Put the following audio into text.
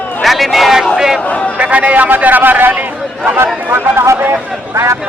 Rally নিয়ে আসছে, সেখানেই আমাদের আবার র্যালি সমাপ্তি ঘোষণা হবে। তাই।